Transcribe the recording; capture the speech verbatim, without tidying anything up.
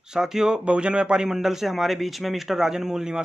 साथियों, बहुजन व्यापारी मंडल से हमारे बीच में मिस्टर राजन मूल निवासी।